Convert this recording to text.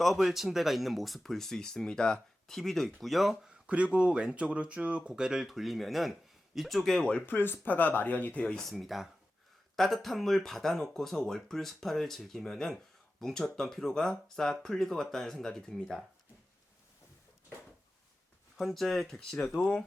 더블 침대가 있는 모습 볼 수 있습니다. TV도 있고요. 그리고 왼쪽으로 쭉 고개를 돌리면은 이쪽에 월풀 스파가 마련이 되어 있습니다. 따뜻한 물 받아놓고서 월풀 스파를 즐기면은 뭉쳤던 피로가 싹 풀릴 것 같다는 생각이 듭니다. 현재 객실에도